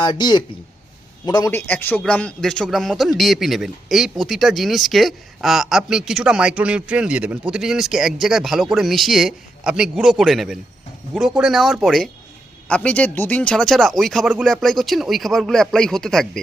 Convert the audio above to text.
DAP, মোটামুটি 100 গ্রাম 150 গ্রাম মতন DAP নেবেন। এই প্রতিটা জিনিসকে আপনি কিছুটা মাইক্রোনিউট্রিয়েন্ট দিয়ে দেবেন। প্রতিটি জিনিসকে এক জায়গায় ভালো করে মিশিয়ে আপনি গুঁড়ো করে নেবেন। গুঁড়ো করে নেওয়ার পরে আপনি যে দুদিন ছাড়া ছাড়া ওই খাবারগুলো অ্যাপ্লাই করছেন, ওই খাবারগুলো অ্যাপ্লাই হতে থাকবে।